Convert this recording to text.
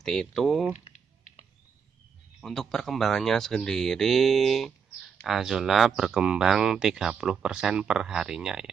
Itu untuk perkembangannya sendiri, Azolla berkembang 30% perharinya ya.